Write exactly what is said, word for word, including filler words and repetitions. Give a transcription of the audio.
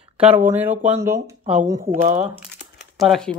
Carbonero cuando aún jugaba para Gimnasia.